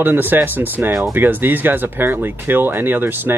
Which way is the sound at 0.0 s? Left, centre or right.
Right.